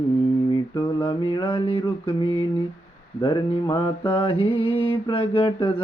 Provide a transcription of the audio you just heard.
विठोला मिळाली रुक्मिणी, धरणी माता ही प्रगट.